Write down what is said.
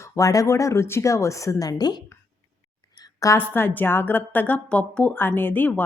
వడ కూడా రుచిగా వస్తుందండి. కాస్త జాగ్రత్తగా పప్పు అనేది.